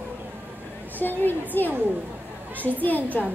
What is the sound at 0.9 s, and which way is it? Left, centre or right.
Speech, left.